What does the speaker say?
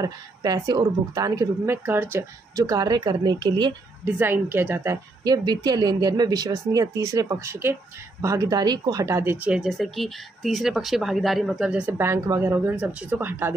पैसे और भुगतान के रूप में कर्ज जो कार्य करने के लिए डिज़ाइन किया जाता है। यह वित्तीय लेन देन में विश्वसनीय तीसरे पक्ष के भागीदारी को हटा देती है। जैसे कि तीसरे पक्ष की भागीदारी मतलब जैसे बैंक वगैरह हो गए, उन सब चीज़ों को हटा।